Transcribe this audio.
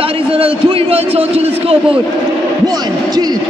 That is another 3 runs onto the scoreboard. 1, 2,